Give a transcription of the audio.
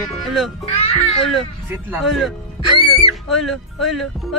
Hello. Hello. Sit lang. Hello. Hello. Hello. Hello.